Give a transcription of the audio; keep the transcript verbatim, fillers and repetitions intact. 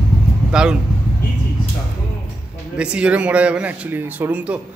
দারুণ। বেশি জোরে মরা যাবে না, অ্যাকচুয়ালি শোরুম তো।